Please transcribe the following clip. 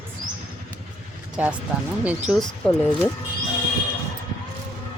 చేస్తాను. నేను చూసుకోలేదు.